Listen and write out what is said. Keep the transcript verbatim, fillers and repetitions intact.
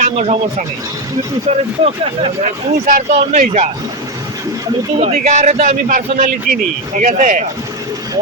আমার সমস্যা নেই। তুষার তো অন্য হিসাব। কুতুবুদ্দি কারে তো আমি পার্সোনালি চিনি, ঠিক আছে?